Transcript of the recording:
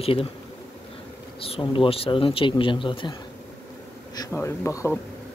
Çekelim. Son duvar çıtalarını çekmeyeceğim zaten. Şuna bir bakalım.